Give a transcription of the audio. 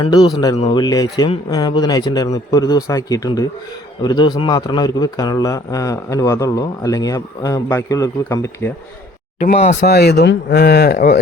2 ദിവസം ഉണ്ടായിരുന്നു, വെള്ളിയാഴ്ചയും ബുധനാഴ്ച ഉണ്ടായിരുന്നു. ഇപ്പോൾ ഒരു ദിവസം ആക്കിയിട്ടുണ്ട്. ഒരു ദിവസം മാത്രമേ അവർക്ക് വിൽക്കാനുള്ള അനുവാദമുള്ളൂ, അല്ലെങ്കിൽ ബാക്കിയുള്ളവർക്ക് വിൽക്കാൻ പറ്റില്ല. ഒരു മാസമായതും.